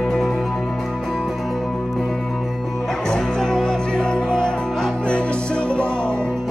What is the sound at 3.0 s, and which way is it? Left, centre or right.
Music, centre.